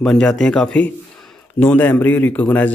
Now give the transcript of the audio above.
बन जाते हैं काफ़ी। Know the embryo recognise.